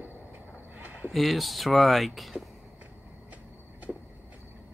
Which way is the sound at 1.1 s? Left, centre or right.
Centre.